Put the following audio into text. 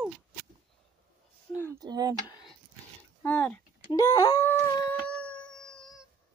Här. Här. Där.